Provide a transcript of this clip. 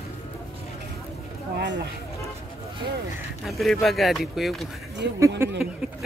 Wahala. Abịrịba ga-adịkwa egwu. Dị egwu, nwanne m.